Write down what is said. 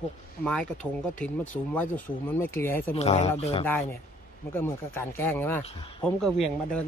พวกไม้กระถงกระถินมันสูงไว้สูงมันไม่เกลี่ยให้เสมอให้เราเดินได้เนี่ย มันก็เหมือนกับการแกล้งใช่ไหมผมก็เหวี่ยงมาเดิน